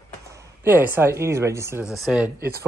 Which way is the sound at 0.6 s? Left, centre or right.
Centre.